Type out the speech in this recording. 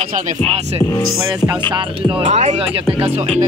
Causa de fase, puedes causarlo todo, yo te causo el